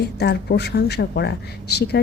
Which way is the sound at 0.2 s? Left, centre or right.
Left.